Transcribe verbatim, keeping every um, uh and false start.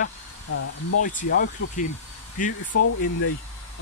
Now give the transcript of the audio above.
Uh, a mighty oak looking beautiful in the